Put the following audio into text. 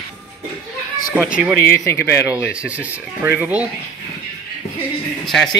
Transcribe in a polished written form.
Squatchy, what do you think about all this? Is this approvable? Sassy?